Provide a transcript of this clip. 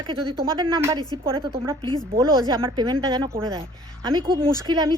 যদি তোমাদের number receive করে তো তোমরা প্লিজ বলো যে আমার পেমেন্টটা যেন করে দেয়। আমি খুব মুশকিল, আমি।